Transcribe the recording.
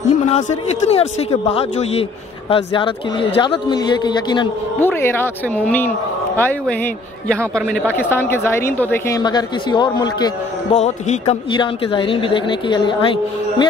ये मनाज़िर इतने अरसे के बाद जो ये ज़ियारत के लिए इजाज़त मिली है कि यकीनन पूरे इराक़ से मोमिनीन आए हुए हैं। यहाँ पर मैंने पाकिस्तान के ज़ायरीन तो देखे हैं, मगर किसी और मुल्क के बहुत ही कम, ईरान के ज़ायरीन भी देखने के लिए आए। मैं।